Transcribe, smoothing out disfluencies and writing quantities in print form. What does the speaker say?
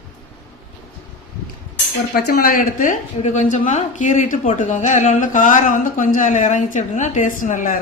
ஒரு பச்சை மிளகாய் எடுத்து இப்படி கொஞ்சமாக கீறிட்டு போட்டுக்கோங்க. அதில் உள்ள காரம் வந்து கொஞ்சம் அதில் இறங்கிச்சு அப்படின்னா டேஸ்ட் நல்லா இருக்கும்.